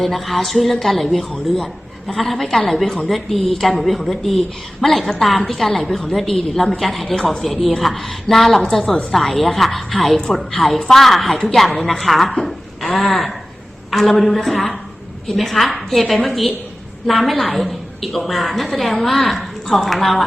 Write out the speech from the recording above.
เลยนะคะ ช่วยเรื่องการไหลเวียนของเลือดนะคะทำให้การไหลเวียนของเลือดดี การหมุนเวียนของเลือดดี เมื่อไหร่ก็ตามที่การไหลเวียนของเลือดดีหรือเรามีการถ่ายเทของเสียดีค่ะ หน้าเราก็จะสดใสอะค่ะ หายฝดหายฝ้าหายทุกอย่างเลยนะคะ เรามาดูนะคะ เห็นไหมคะ เทไปเมื่อกี้ น้ำไม่ไหลอีกออกมานั่นแสดงว่าของของเราอะ